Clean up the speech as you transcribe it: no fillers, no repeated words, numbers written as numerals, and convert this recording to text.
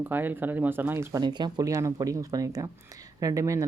காயல் கலரி masala use பண்ணியிருக்கேன். புளியானம் பொடியும் use பண்ணியிருக்கேன். ரெண்டுமே.